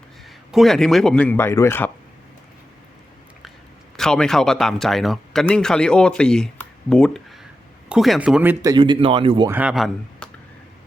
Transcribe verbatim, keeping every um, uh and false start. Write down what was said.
คู่แข่งทิ้งมือให้ผมหนึ่งใบด้วยครับ เข้าไม่เข้าก็ตามใจเนาะกันนิ่งคาริโอตี boost คู่แข่งสมมติมีแต่ unit นอนอยู่บวกห้าพัน